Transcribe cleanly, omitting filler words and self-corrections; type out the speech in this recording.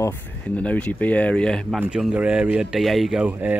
In the Nosy Be area, Majunga area, Diego area.